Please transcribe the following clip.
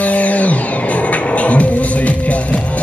Музика.